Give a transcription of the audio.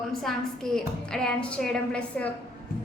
సాంగ్స్కి dance చేయడం plus.